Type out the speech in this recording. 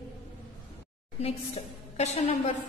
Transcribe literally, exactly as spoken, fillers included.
Next question number.